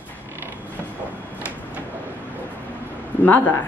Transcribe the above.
Mother.